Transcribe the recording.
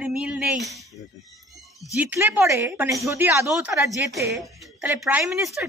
মিল নেই। জিতলে পরে, মানে যদি আদৌ তারা জেতে, তাহলে প্রাইম মিনিস্টার।